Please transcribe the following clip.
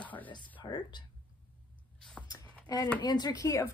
Hardest part. And an answer key, of